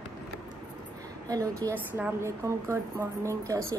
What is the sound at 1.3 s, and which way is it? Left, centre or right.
Speech, right.